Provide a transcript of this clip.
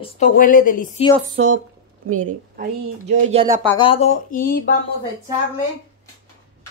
Esto huele delicioso. Miren, ahí yo ya le he apagado y vamos a echarle.